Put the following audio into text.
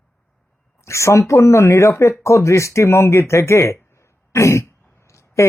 সম্পূর্ণ নিরপেক্ষ দৃষ্টিভঙ্গি থেকে।